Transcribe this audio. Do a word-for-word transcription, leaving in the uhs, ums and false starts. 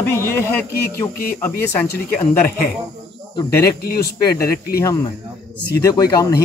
अभी ये है कि क्योंकि अब ये सेंचुरी के अंदर है तो डायरेक्टली उस पर डायरेक्टली हम सीधे कोई काम नहीं।